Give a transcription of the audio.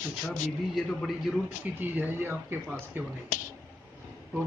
पूछा, बीबी ये तो बड़ी ज़रूरत की चीज़ है, ये आपके पास क्यों नहीं? वो।